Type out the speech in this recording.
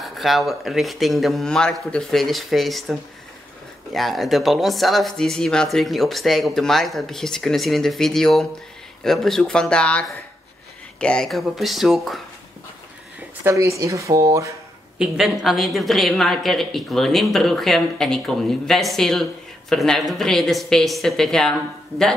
Gaan we richting de markt voor de vredesfeesten. Ja, de ballon zelf, die zien we natuurlijk niet opstijgen op de markt. Dat heb je gisteren kunnen zien in de video. We hebben bezoek vandaag. Kijk, we hebben bezoek. Stel u eens even voor. Ik ben Annie de Breemaker, ik woon in Broechem en ik kom nu bij Sil voor naar de vredesfeesten te gaan.